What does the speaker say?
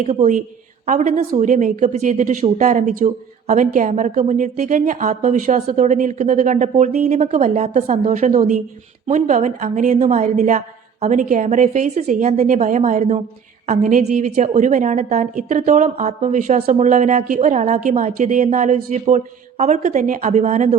പോയി. അവിടുന്ന് സൂര്യ മേക്കപ്പ് ചെയ്തിട്ട് ഷൂട്ട് ആരംഭിച്ചു. അവൻ ക്യാമറയ്ക്ക് മുന്നിൽ തികഞ്ഞ ആത്മവിശ്വാസത്തോടെ നിൽക്കുന്നത് കണ്ടപ്പോൾ നീലിമക്ക് വല്ലാത്ത സന്തോഷം തോന്നി. മുൻപ് അവൻ അങ്ങനെയൊന്നുമായിരുന്നില്ല. അവന് ക്യാമറയെ ഫേസ് ചെയ്യാൻ തന്നെ ഭയമായിരുന്നു. അങ്ങനെ ജീവിച്ച ഒരുവനാണ് താൻ ഇത്രത്തോളം ആത്മവിശ്വാസമുള്ളവനാക്കി ഒരാളാക്കി മാറ്റിയത് എന്നാലോചിച്ചപ്പോൾ അവൾക്ക് തന്നെ അഭിമാനം തോന്നി.